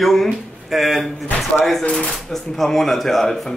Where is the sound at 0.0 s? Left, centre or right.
Centre.